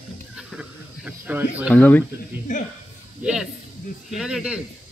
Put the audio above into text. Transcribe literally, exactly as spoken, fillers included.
Hamza bhai. Yes, here it is.